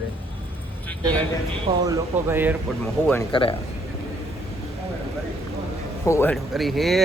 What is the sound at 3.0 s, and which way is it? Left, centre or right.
Speech, centre.